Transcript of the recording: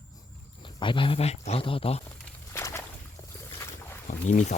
ไปไปไปไปต่อต่อต่อ ฝั่งนี้มีส